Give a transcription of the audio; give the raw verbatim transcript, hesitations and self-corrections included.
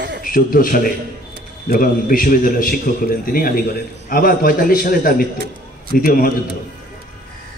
চোদ্দ সালে যখন বিশ্ববিদ্যালয়ের শিক্ষক হলেন তিনি আলিগড়ের। আবার পঁয়তাল্লিশ সালে তার মৃত্যু, দ্বিতীয় মহাযুদ্ধ।